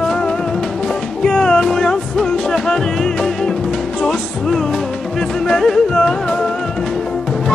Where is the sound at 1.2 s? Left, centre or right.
Centre.